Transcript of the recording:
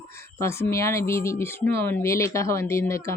பசுமையான வீதி. விஷ்ணு அவன் வேலைக்காக வந்திருந்த.